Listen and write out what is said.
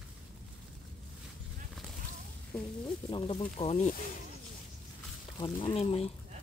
โอ้ย พี่น้อง เบิ่งกอนี่ ถอนมาใหม่ๆ